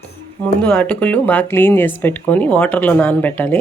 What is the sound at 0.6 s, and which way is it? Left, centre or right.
Speech, centre.